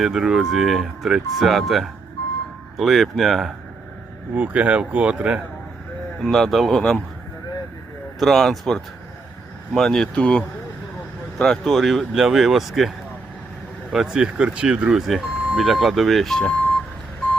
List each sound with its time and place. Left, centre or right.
0.0 s speech: centre
4.4 s speech: centre
6.2 s speech: centre
8.2 s speech: centre
13.9 s speech: centre